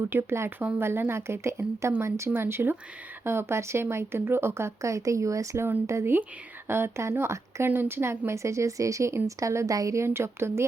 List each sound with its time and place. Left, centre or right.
0.1 s speech: right